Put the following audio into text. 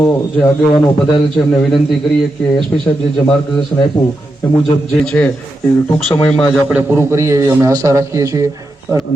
જે આગેવાનો પધારેલ છે એમને વિનંતી કરીએ કે એસપી સાહેબ જે માર્ગદર્શન આપ્યું એ મુજબ જે છે એ ટૂંક સમયમાં જ આપણે પૂરું કરીએ એવી અમે આશા રાખીએ છીએ.